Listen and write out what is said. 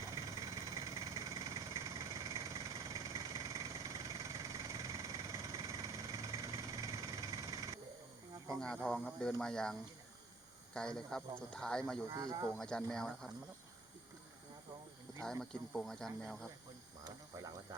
พ่องาทองครับเดินมาอย่าง ไกลเลยครับ สุดท้ายมาอยู่ที่โป่งอาจารย์แมวนะครับ สุดท้ายมากินโป่งอาจารย์แมวครับ มาแล้วถอยหลังแล้วจ้า